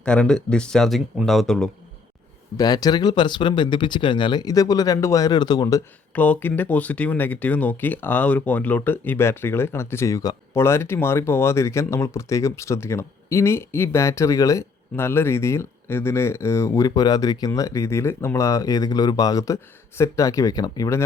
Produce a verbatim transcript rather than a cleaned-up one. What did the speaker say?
Current discharging ഉണ്ടാവത്തുള്ളൂ. ബാറ്ററികൾ പരസ്പരം ബന്ധിപ്പിച്ച് കഴിഞ്ഞാൽ ഇതേപോലെ രണ്ട് വയർ എടുത്തുകൊണ്ട് ക്ലോക്കിന്റെ പോസിറ്റീവും നെഗറ്റീവും നോക്കി ആ ഒരു പോയിന്റിലോട്ട് ഈ ബാറ്ററികളെ കണക്ട് ചെയ്യുക. പൊളാരിറ്റി മാറിപ്പോവാതിരിക്കാൻ നമ്മൾ പ്രത്യേകം ശ്രദ്ധിക്കണം. ഇനി ഈ ബാറ്ററികളെ നല്ല രീതിയിൽ ഇതിന് ഊരിപ്പോരാതിരിക്കുന്ന രീതിയിൽ നമ്മൾ ആ ഏതെങ്കിലും ഒരു ഭാഗത്ത് സെറ്റാക്കി വെക്കണം. ഇവിടെ.